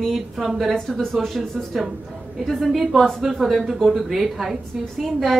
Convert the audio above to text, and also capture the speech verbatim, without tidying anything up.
Need from the rest of the social system, it is indeed possible for them to go to great heights. We've seen that.